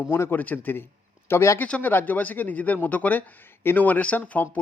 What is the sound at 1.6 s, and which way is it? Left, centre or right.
A man's voice, left.